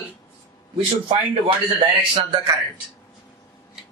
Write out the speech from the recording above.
We should find what is the direction of the current.